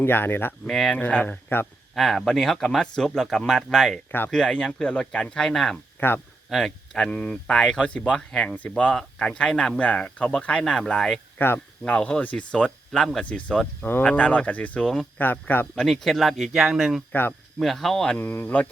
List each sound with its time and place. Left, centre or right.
0.0 s speech: left
0.7 s speech: centre
1.0 s speech: left
2.0 s speech: centre
6.0 s speech: left
6.5 s speech: centre
6.9 s speech: centre
11.3 s speech: left
11.8 s speech: centre
13.2 s speech: centre
15.7 s speech: centre
17.1 s speech: left
17.6 s speech: centre
18.2 s speech: left